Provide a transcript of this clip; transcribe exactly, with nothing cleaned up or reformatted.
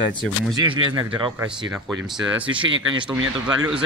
Кстати, в музее железных дорог России находимся. Освещение, конечно, у меня тут.